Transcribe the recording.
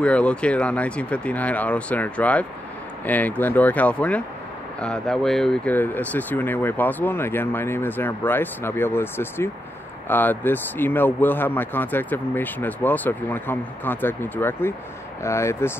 We are located on 1959 Auto Center Drive in Glendora, California. That way we could assist you in any way possible. And again, my name is Aaron Bryce, and I'll be able to assist you. This email will have my contact information as well, so if you want to come contact me directly. If this